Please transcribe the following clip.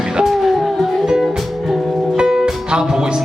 다 보고 있습니다.